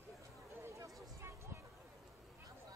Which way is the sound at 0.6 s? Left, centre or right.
Right.